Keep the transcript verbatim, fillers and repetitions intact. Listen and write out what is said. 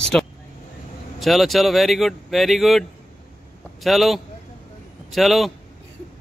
Stop. चलो चलो, very good very good, चलो चलो।